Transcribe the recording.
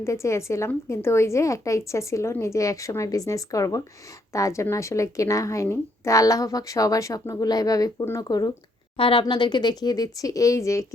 চেয়েছিলাম, কিন্তু ওই যে একটা ইচ্ছা ছিল নিজে একসময় বিজনেস করব, তার জন্য আসলে কেনা হয়নি। তো আল্লাহ পাক সবার স্বপ্নগুলো এভাবে পূর্ণ করুক। আর আপনাদেরকে দেখিয়ে দিচ্ছি এই যে।